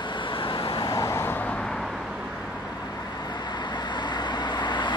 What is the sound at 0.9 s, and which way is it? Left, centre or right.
Vehicle, left.